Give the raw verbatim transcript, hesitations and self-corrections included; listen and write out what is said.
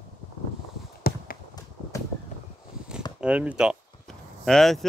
Mi-temps.